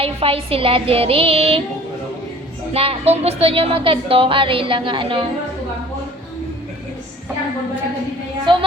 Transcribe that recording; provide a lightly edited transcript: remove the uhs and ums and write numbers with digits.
Wifi sila diri. Na kung gusto nyo magkadto, ari lang nga ano. So.